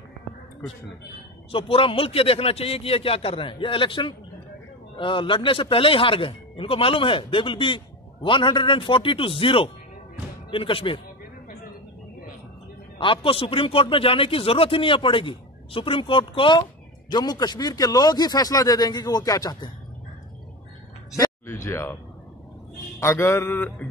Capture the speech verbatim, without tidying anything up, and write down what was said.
कुछ नहीं। सो पूरा मुल्क ये देखना चाहिए कि ये क्या कर रहे हैं। ये इलेक्शन लड़ने से पहले ही हार गए, इनको मालूम है they will be one hundred forty to zero in Kashmir। आपको सुप्रीम कोर्ट में जाने की जरूरत ही नहीं पड़ेगी। सुप्रीम कोर्ट को जम्मू कश्मीर के लोग ही फैसला दे देंगे कि वो क्या चाहते हैं। लीजिए आप, अगर।